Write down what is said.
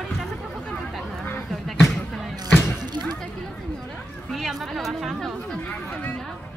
Ahorita no te puedo contestar nada más que ahorita que regrese la señora. ¿Y si está aquí la señora? Sí, anda trabajando. Está buscando su celular.